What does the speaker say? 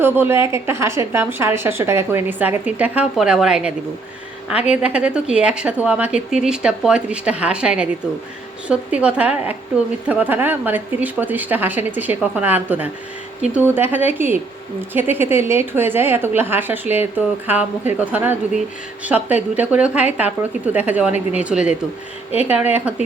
তো বললো এক একটা হাঁসের দাম 750 টাকা করে নিচ্ছে, আগে 3টা খাও পরে আবার আইনা দিব। আগে দেখা যেত কি একসাথে ও আমাকে 30টা 35টা হাঁস আইনা দিত। সত্যি কথা, একটু মিথ্যা কথা না, মানে 30-35টা হাঁসের নিচে সে কখনো আনতো না। কিন্তু দেখা যায় কি খেতে খেতে লেট হয়ে যায়, এতগুলো হাঁস আসলে তো খাওয়া মুখের কথা না, যদি সপ্তাহে 2টা করেও খায় তারপরেও কিন্তু দেখা যায় অনেক দিনেই চলে যেত। এই কারণে এখন।